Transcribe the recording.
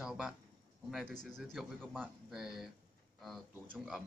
Chào bạn, hôm nay tôi sẽ giới thiệu với các bạn về tủ chống ẩm.